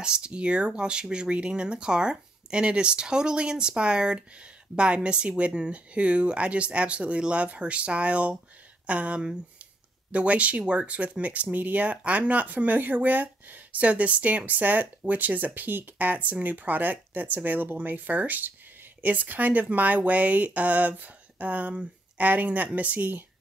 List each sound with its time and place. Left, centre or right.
0.0 s speech: centre; by 23.2 s right